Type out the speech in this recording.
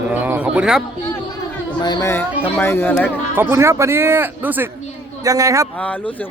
ขอบคุณครับ ทำไมเหงื่อไหล ขอบคุณครับวันนี้รู้สึกยังไงครับ รู้สึก